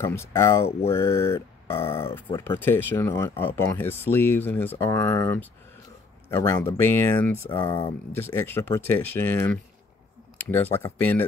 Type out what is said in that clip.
Comes outward for protection up on his sleeves and his arms, around the bands, just extra protection. There's like a fin that